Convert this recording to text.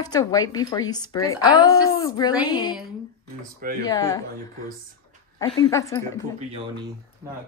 Have to wipe before you spray. I was just spraying. You spray your poop on your puss. I think that's what I did. Poopy yoni. Not.